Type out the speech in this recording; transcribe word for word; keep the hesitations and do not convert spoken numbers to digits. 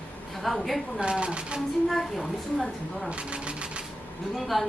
다가오겠구나 하는 생각이 어느 순간 들더라고요. 누군가는.